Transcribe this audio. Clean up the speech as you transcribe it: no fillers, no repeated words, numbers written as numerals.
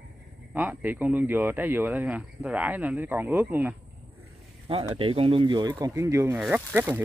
Đó, trị con đuông dừa, trái dừa đây nè, nó rải nè, nó còn ướt luôn nè. Đó là trị con đuông dừa với con kiến dương là rất rất là hiệu.